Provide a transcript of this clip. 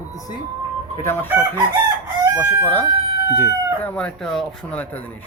করতেছি, এটা আমার শখের বসে করা। জি। এটা আমার একটা অপশনাল একটা জিনিস।